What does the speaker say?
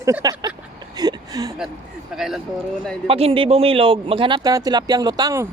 Nakailang turo na. Hindi Pag hindi bumilog, maghanap ka ng tilapiyang lutang.